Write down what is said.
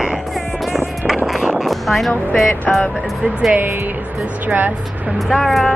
Final fit of the day is this dress from Zara.